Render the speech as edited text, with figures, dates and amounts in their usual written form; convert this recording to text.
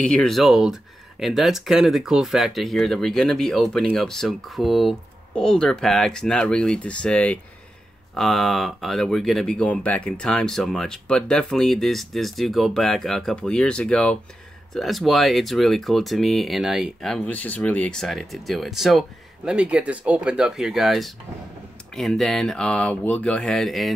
Years old, and that's kind of the cool factor here, that we're going to be opening up some cool older packs. Not really to say that we're going to be going back in time so much, but definitely this do go back a couple years ago. So that's why it's really cool to me, and I was just really excited to do it. So let me get this opened up here, guys, and then we'll go ahead and